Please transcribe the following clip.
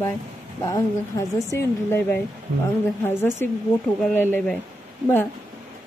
बा आंजों हाजासे उन्दुलायबाय, बा आंजों हाजासे गथ' गारलायलायबाय, बा।